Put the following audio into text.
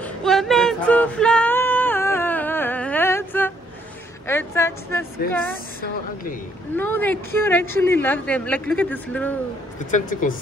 We're meant to fly and touch the sky. They're so ugly. No, they're cute. I actually love them. Like, look at this little... The tentacles.